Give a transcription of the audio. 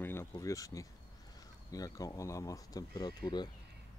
Na powierzchni, jaką ona ma temperaturę.